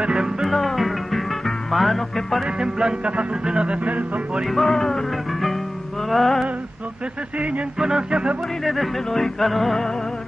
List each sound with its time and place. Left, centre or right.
0.0 s music: centre
0.5 s music: centre
2.4 s music: centre; by 4.2 s right
4.5 s music: centre
6.0 s music: centre
7.3 s a sound: right
7.9 s music: right
8.6 s music: centre